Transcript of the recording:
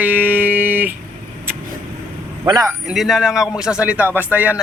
Wala, hindi na lang ako magsasalita. Basta yan.